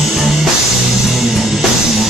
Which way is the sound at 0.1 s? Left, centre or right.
Centre.